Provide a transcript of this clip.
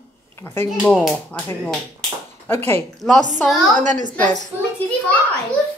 I think more. I think more. Okay, last song and then it's bed. That's 45.